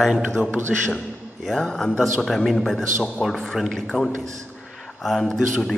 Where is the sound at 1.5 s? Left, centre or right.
Centre.